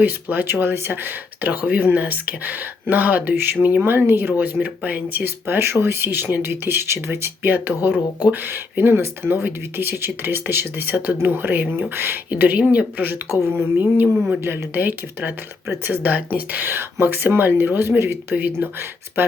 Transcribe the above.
Сплачувалися страхові внески. Нагадую, що мінімальний розмір пенсії з 1 січня 2025 року він у нас становить 2361 гривню і дорівнює прожитковому мінімуму для людей, які втратили працездатність. Максимальний розмір, відповідно, з